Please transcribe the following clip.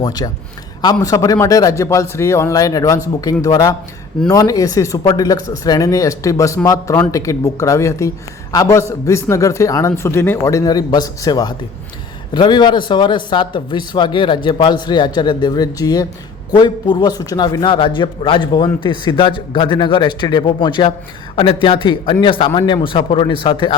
પહોંચ્યા. આ મુસાફરી માટે રાજ્યપાલ શ્રીએ online advance booking દ્વારા non AC super deluxe શ્રેણીની એસટી બસમાં ત્રણ ટિકિટ બુક કરાવી હતી. આ બસ વિસનગરથી આણંદ સુધીની ઓર્ડિનરી બસ સેવા હતી. રવિવારે સવારે 7:20 વાગે રાજ્યપાલ શ્રી આચાર્ય દેવવ્રતજીએ કોઈ પૂર્વ સૂચના વિના રાજભવનથી સીધા જ ગાંધીનગર એસટી ડેપો પહોંચ્યા અને ત્યાંથી અન્ય સામાન્ય મુસાફરોની સાથે આ